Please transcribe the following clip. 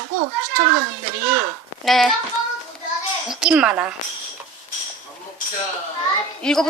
시청자분들이. 네. 웃긴 만화. 읽어보.